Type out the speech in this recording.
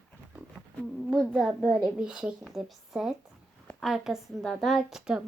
Bu da böyle bir şekilde bir set. Arkasında da kitabı.